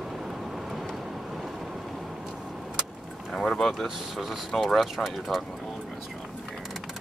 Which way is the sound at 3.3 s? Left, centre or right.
Centre.